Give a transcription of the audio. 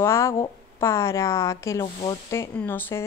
Hago para que los botes no se